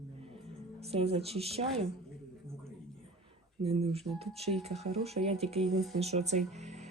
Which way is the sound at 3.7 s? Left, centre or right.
Centre.